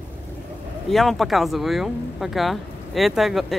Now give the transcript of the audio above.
Я вам показываю пока. Это